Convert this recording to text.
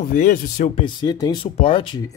Ver se o seu PC tem suporte.